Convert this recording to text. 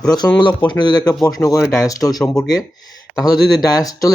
রচনামূলক প্রশ্ন যদি একটা প্রশ্ন করে ডায়াস্টল সম্পর্কে, তাহলে যদি ডায়াস্টল।